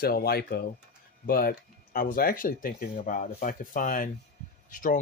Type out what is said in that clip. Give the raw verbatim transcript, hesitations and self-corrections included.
Cell LiPo, but I was actually thinking about if I could find strong.